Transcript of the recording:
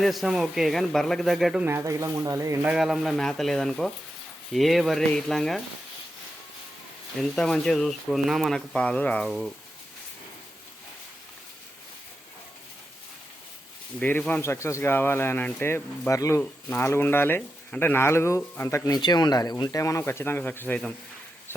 చేస్తాం ఓకే, కానీ బర్రెలకు తగ్గట్టు మేత ఇట్లా ఉండాలి. ఎండాకాలంలో మేత లేదనుకో ఏ బర్రె ఇట్లాగా ఎంత మంచిగా చూసుకున్నా మనకు పాలు రావు. Dairy farm success కావాలి అని అంటే బర్రెలు 4 ఉండాలి, అంటే 4 అంతకు మించే ఉండాలి. ఉంటే మనం ఖచ్చితంగా సక్సెస్ అవుతాం.